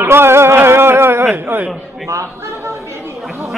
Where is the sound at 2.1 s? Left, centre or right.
Right.